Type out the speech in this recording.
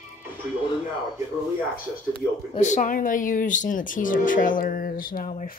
Pre-order now and get early access to the open beta. The song that I used in the teaser trailer is now my